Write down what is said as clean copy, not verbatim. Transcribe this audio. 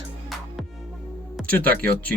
Czy takie odcinki.